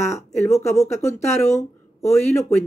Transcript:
El boca a boca contaron, hoy lo cuento.